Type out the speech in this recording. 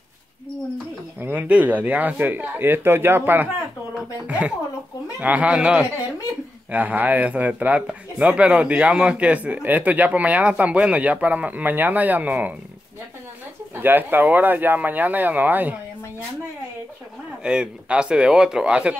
En un día. En un día, digamos que esto ya para... Un rato, los vendemos o los comemos. Ajá, no. Se termina. Ajá, de eso se trata. No, pero digamos que esto ya para mañana están buenos, ya para mañana ya no. Ya para la noche está Ya a esta hora, ya mañana ya no hay. No, ya mañana ya he hecho más. Hace de otro, hace.